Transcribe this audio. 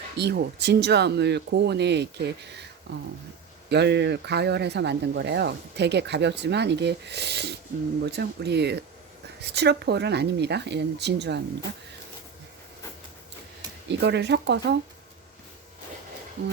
2호 진주암을 고온에 이렇게 열 가열해서 만든 거래요. 되게 가볍지만 이게 뭐죠? 우리 스티로폴은 아닙니다. 얘는 진주암입니다. 이거를 섞어서.